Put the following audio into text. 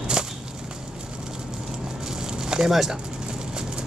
出ました。